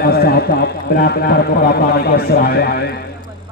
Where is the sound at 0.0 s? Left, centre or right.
Left.